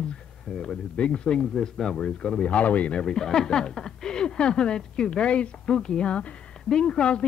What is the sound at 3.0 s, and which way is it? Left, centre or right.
A woman's voice, centre.